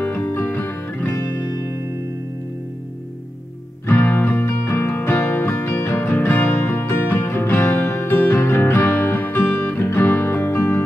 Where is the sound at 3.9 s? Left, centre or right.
Left.